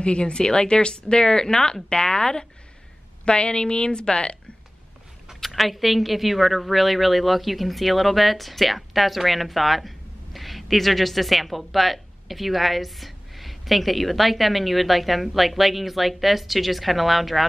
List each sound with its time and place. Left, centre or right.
0.0 s a woman's voice: left
5.5 s a woman's voice: centre